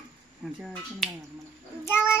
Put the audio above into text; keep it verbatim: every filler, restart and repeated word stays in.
जेवायला कोण घालणार मला? जेवायला.